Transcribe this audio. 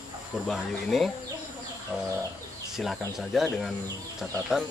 Purbahayu ini, silakan saja dengan catatan